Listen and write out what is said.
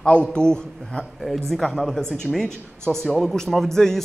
Autor desencarnado recentemente, sociólogo, costumava dizer isso.